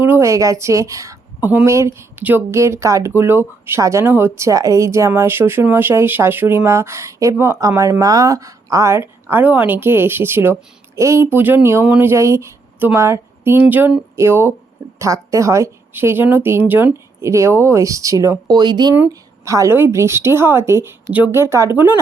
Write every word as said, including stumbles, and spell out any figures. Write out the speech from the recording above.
শুরু হয়ে গেছে। হোমের যজ্ঞের কাঠগুলো সাজানো হচ্ছে। আর এই যে আমার শ্বশুরমশাই, শাশুড়ি মা এবং আমার মা আর আরও অনেকে এসেছিলো। এই পুজোর নিয়ম অনুযায়ী তোমার তিনজন এও থাকতে হয়, সেই জন্য তিনজন রেও এসছিলো। ওই দিন ভালোই বৃষ্টি হওয়াতে যজ্ঞের কাঠগুলো।